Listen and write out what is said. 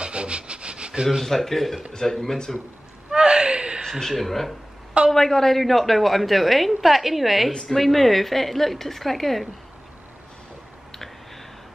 Because it was just like, it's like you meant to smush it in, right? Oh my god, I do not know what I'm doing. But anyway, we move. It's quite good.